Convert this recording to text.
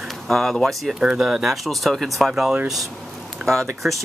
The YC or the Nationals tokens, $5. The Christian.